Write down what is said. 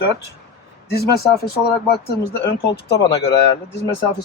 4. Diz mesafesi olarak baktığımızda ön koltukta bana göre ayarlı. Diz mesafesi